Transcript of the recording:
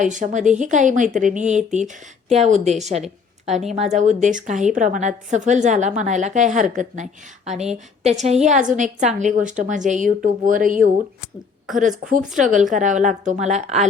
आयुष्यामध्येही काही मैत्रिणी येतील त्या उद्देशाने. आणि माझा उद्देश काही प्रमाणात सफल झाला म्हणायला काही हरकत नाही. आणि त्याच्याही अजून एक चांगली गोष्ट म्हणजे यूट्यूबवर येऊन खरंच खूप स्ट्रगल करावा लागतो मला.